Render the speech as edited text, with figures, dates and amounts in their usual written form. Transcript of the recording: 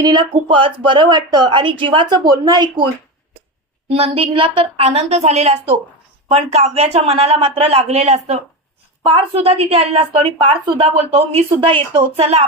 नंदिनीला खूपच बरं वाटतं आणि जीवाचं बोलणं ऐकून नंदिनीला तर आनंद झालेला असतो, पण काव्याच्या मनाला मात्र लागलेलं असतं. पार सुद्धा तिथे आलेला असतो आणि पार सुद्धा बोलतो, मी सुद्धा येतो, चला.